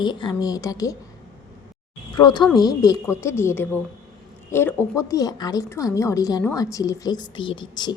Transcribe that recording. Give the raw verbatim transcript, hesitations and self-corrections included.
আমি এটাকে প্রথমেই বেক করতে দিয়ে দেব। এর ওপর দিয়ে আরেকটু আমি অরিগানো আর চিলি ফ্লেক্স দিয়ে দিচ্ছি।